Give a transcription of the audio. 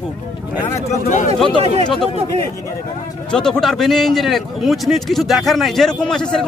14 foot, 14 foot, 14 foot. আর বেনিয়া engineering উঁচ নিচ কিছু দেখার নাই, যেরকম আছে সেরকম।